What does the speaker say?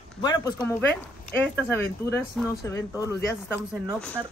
Bueno, pues como ven, estas aventuras no se ven todos los días. Estamos en Oxnard.